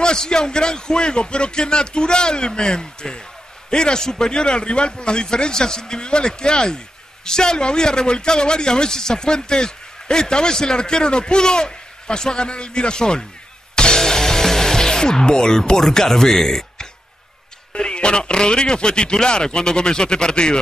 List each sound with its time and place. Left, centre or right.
0.0 s a man's voice: centre
13.7 s music: centre
17.7 s a man's voice: left